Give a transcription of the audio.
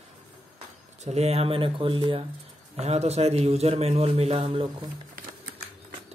चलिए यहाँ मैंने खोल लिया। यहाँ तो शायद यूज़र मैनुअल मिला हम लोग को।